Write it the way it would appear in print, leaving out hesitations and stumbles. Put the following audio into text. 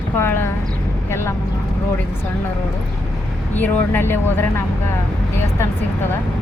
ಭಾಳ ಎಲ್ಲಮ್ಮನ ರೋಡ್ ಇದು, ಸಣ್ಣ ರೋಡು. ಈ ರೋಡ್ನಲ್ಲೇ ಹೋದ್ರೆ ನಮ್ಗೆ ದೇವಸ್ಥಾನ ಸಿಗ್ತದ.